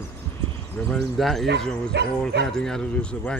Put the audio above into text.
But in that age, I was all kind of thing I had to do survive.